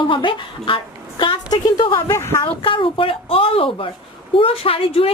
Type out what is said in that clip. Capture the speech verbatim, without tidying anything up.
হবে। আর কাজটা কিন্তু হবে হালকার উপরে, অল ওভার পুরো শাড়ি জুড়ে।